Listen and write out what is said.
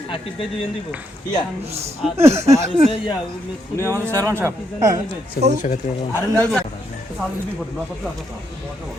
আকিব ভাই দুইজন দিব। ইয়া। আর হইছে ইয়া। উনি আমাদের চেয়ারম্যান সাহেব। হারুন ভাই।